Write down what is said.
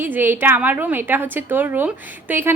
যে এটা আমার রুম, এটা হচ্ছে তোর রুম। তো এখানে।